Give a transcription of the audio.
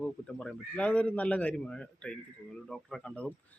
കുറ്റം പറയാൻ പറ്റില്ല. അതൊരു നല്ല കാര്യമായിട്ട് എനിക്ക് തോന്നുന്നു. ഡോക്ടറെ കണ്ടതും.